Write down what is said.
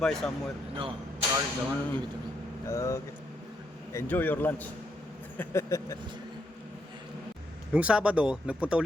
Buy somewhere. No, Carl is the one who give it to me. Okay. Enjoy your lunch. Nung Sabado, nagpunta ulit.